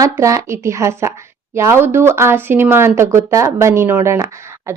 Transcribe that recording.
ಮಾತ್ರ ಇತಿಹಾಸ. ಯಾವುದು ಆ ಸಿನಿಮಾ ಅಂತ ಗೊತ್ತಾ? ಬನ್ನಿ ನೋಡೋಣ.